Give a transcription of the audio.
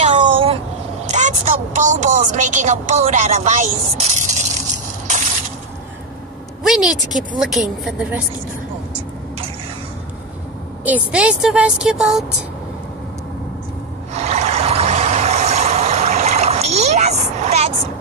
No, that's the Bobos making a boat out of ice. We need to keep looking for the rescue boat. Is this the rescue boat? Yes, that's